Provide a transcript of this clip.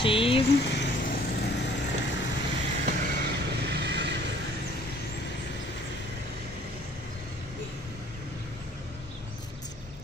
Cheio.